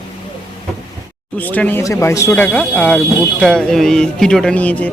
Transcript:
শুজটা নিয়েছে 2200 টাকা, আর বুটটা এই কিটোটা নিয়েছে।